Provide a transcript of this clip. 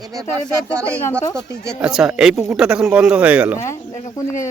আচ্ছা, এই পুকুরটা তখন বন্ধ হয়ে গেল। হ্যাঁ, কোন দিকে।